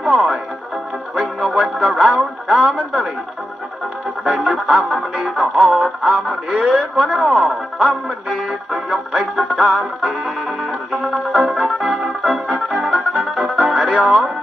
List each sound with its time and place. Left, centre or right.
0.0 s music: centre
4.2 s music: centre
6.5 s speech: centre
10.9 s music: centre